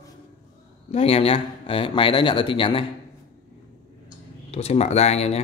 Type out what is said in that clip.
Đây anh em nhé. Đấy, máy đã nhận được tin nhắn này. Tôi sẽ mở ra anh em nhé.